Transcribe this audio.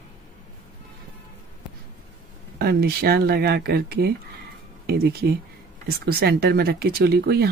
और निशान लगा करके ये देखिए इसको सेंटर में रख के चोली को यहाँ।